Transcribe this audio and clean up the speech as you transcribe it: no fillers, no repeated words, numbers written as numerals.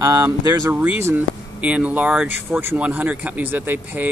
There's a reason in large Fortune 100 companies that they pay